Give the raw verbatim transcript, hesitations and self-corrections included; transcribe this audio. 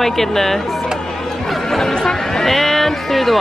My goodness. And through the